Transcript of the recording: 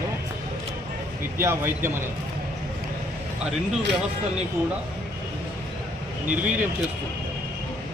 విద్యా, వైద్యం అనేది ఆ రెండు వ్యవస్థల్ని కూడా నిర్వీర్యం చేస్తూ.